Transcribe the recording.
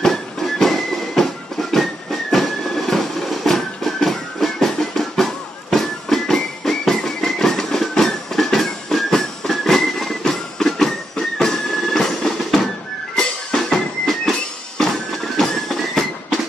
(no speech)